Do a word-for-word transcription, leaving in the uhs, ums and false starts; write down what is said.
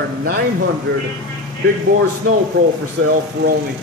nine hundred Big Bore Snow Pro for sale for only